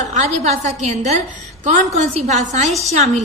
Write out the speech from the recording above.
आर्य भाषा के अंदर कौन कौन सी भाषाएं शामिल।